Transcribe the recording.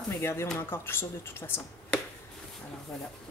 Mais regardez, on a encore tout ça de toute façon. Alors voilà.